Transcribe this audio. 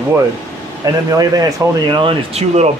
Wood. And then the only thing that's holding it on is two little